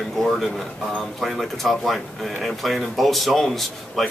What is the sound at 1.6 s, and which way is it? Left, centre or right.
Speech, centre.